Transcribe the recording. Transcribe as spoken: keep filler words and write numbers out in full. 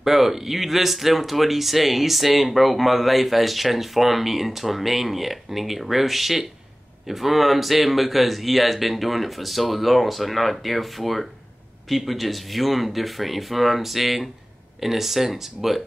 Bro, you listen to what he's saying. He's saying, bro, my life has transformed me into a maniac. Nigga, real shit. You feel what I'm saying? Because he has been doing it for so long. So now, therefore, people just view him different. You feel what I'm saying? In a sense. But